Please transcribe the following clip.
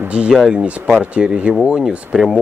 Діяльність Партії регіонів спрямована.